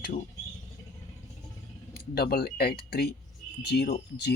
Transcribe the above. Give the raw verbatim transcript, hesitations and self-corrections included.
Two double eight three zero zero.